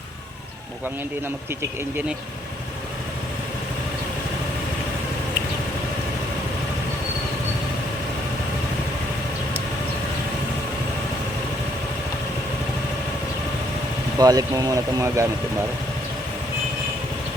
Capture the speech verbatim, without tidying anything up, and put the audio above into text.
Mukhang hindi na magchi-check engine eh. Balik mo muna itong mga gamit ko, pare.